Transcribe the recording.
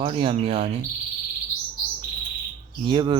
Akvaryum yani. Niye böyle?